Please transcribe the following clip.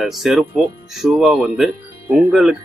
செருப்போ ஷூவோ வந்து உங்களுக்கு.